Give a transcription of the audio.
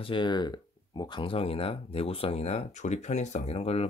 사실 뭐 강성이나 내구성이나 조립 편의성 이런 걸.